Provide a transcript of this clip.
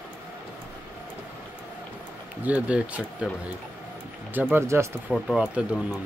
ये देख सकते हो भाई, ज़बरदस्त फोटो आते दोनों में।